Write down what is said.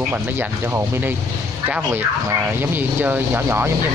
Của mình nó dành cho hồ mini cá Việt mà giống như chơi nhỏ nhỏ giống như.